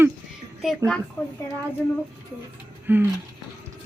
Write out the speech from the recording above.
ते काकून त्याला अजून बघतो. हम्म.